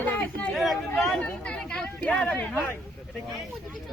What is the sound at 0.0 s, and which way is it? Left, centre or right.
Chatter, left.